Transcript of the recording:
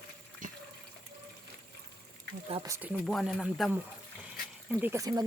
Tapos tinubuan na ng damo. Hindi kasi.